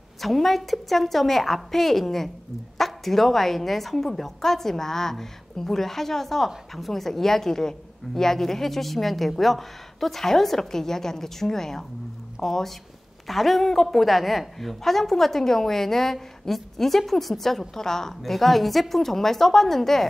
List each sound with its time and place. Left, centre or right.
0.2 s a woman's voice: centre